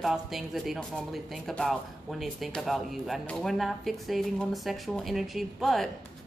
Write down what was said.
About things that they don't normally think about when they think about you. I know we're not fixating on the sexual energy, but